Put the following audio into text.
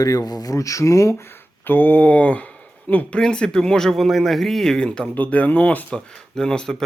Вручну, то, ну, в принципі, може, вона і нагріє він там до 90-95.